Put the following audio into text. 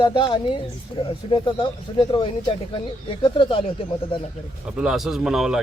दादा आणि सुनेत्रा वहिनी त्या ठिकाणी एकत्रच आले होते मतदानाकरिता. आपल्याला असंच म्हणावं लागेल.